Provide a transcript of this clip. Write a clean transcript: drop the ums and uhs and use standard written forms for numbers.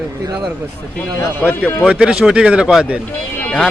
3000 করছে, 3000। 3500 উঠে গেছিল কয়েকদিন। এখন।